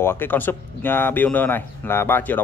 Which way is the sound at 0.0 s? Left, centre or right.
Centre.